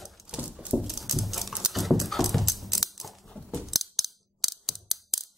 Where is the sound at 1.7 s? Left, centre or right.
Centre.